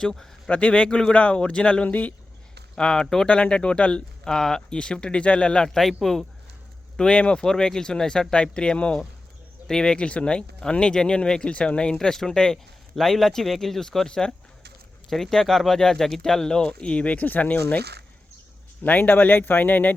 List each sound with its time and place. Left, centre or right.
0.0 s speech: centre
0.5 s speech: left
2.7 s speech: centre
3.2 s speech: centre
6.9 s speech: centre
18.8 s speech: left